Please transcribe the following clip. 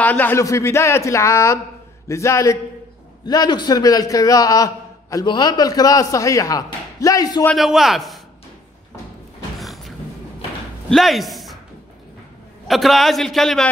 نحن في بداية العام، لذلك لا نكثر من القراءة، المهم القراءة الصحيحة. ليس ونواف. ليس، اقرأ هذه الكلمة.